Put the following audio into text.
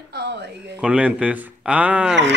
Oh my God. Con lentes. Ah.